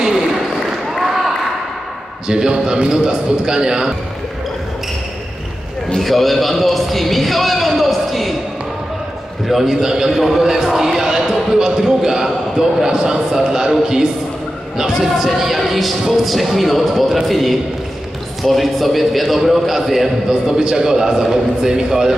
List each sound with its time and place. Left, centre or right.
1.0 s basketball bounce: centre
2.2 s a man's voice: centre
5.9 s a man's voice: centre
9.5 s a man's voice: centre